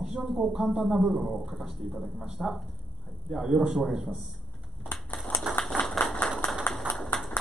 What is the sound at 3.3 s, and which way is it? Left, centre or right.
Speech, centre.